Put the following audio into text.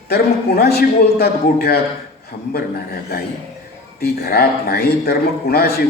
तर मग कुणाशी बोलतात गोठ्यात हंबरणाऱ्या गाई? ती घरात नाही तर मग कुणाशी?